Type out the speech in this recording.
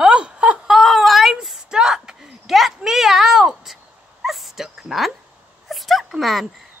Oh, ho, ho, I'm stuck! Get me out! A stuck man? A stuck man?